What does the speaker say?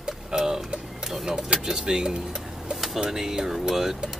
Don't know if they're just being funny or what.